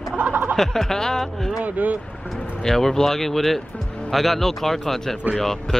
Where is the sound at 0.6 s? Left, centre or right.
Centre.